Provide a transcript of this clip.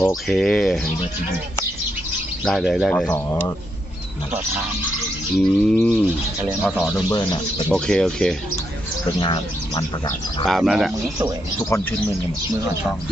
โอเค ได้เลยได้เลย พศ ขอทาน อืม พศโนเบอร์น่ะเป็น โอเคโอเค เป็นงานวันประกาศ ตามนั้นแหละ มือสวย ทุกคนชื่นมื่นกันหมด มือขอช่อง